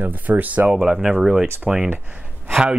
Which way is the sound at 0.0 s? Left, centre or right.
Right.